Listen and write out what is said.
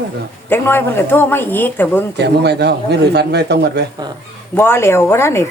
จักหน่อยเพิ่นก็โทรมาอีกแต่เบิ่ง แกมือใหม่เท่าไม่ลุยฟันไว้ต้องวัดไว้ บ่แล้วบ่ทันได้